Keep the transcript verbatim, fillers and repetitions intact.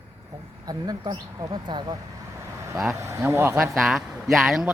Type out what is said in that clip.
อันนั้นก่อนออกพรรษาก่อน ปะยังบ่ออกพรรษายายังบ่